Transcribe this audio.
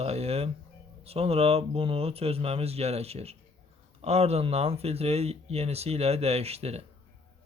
Sonra bunu çözməmiz gərəkir. Ardından filtreyi yenisi ilə dəyişdirin.